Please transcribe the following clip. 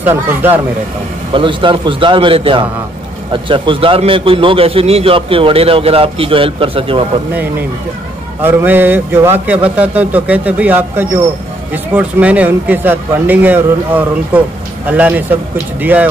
खुजदार में रहता हूँ। बलूचिस्तान खुजदार में रहते हैं आप? हाँ। अच्छा, खुजदार में कोई लोग ऐसे नहीं जो आपके वडेरा वगैरह आपकी जो हेल्प कर सके वहाँ पर? नहीं नहीं। और मैं जो वाक़या बताता हूँ तो कहते भाई आपका जो स्पोर्ट्स मैन है उनके साथ फंडिंग है और उनको अल्लाह ने सब कुछ दिया है।